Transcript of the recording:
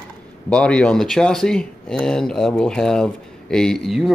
Body on the chassis, and I will have a